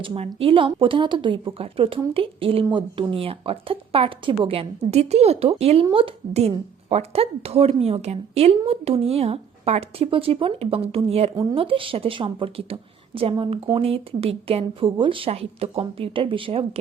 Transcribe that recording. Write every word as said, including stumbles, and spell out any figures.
মান। ইলম প্রধানত দুই প্রকার। প্রথমটি ইলমুদ দুনিয়া, অর্থাৎ পার্থিব জ্ঞান। দ্বিতীয়ত ইলমুদ দিন, অর্থাৎ ধর্মীয় জ্ঞান। ইলমুদ দুনিয়া পার্থিব জীবন এবং দুনিয়ার উন্নতির সাথে সম্পর্কিত, যেমন গণিত, বিজ্ঞান, ভূগোল, সাহিত্য, কম্পিউটার বিষয়ক।